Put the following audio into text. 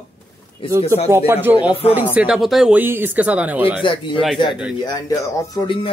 तो प्रॉपर जो off roading setup होता है वही इसके साथ आने वाला है। Exactly, and off roading में।